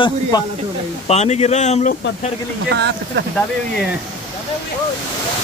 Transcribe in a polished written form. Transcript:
पानी गिर रहा है, हम लोग पत्थर के नीचे दबे हुए हैं।